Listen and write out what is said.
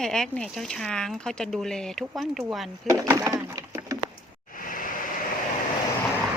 แอ๊กเนี่ยเจ้าช้างเขาจะดูแลทุกวันทุกวันพืชที่บ้าน